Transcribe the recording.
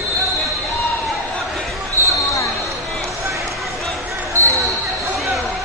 4, 3, 2.